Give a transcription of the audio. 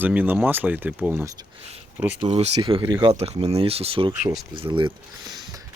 Заміна масла йти повністю. Просто в усіх агрегатах в мене ISO 46 залит.